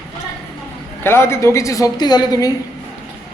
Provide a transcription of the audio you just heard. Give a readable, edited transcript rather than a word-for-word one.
कलावती, दोघीची सोबती झाली तुम्ही.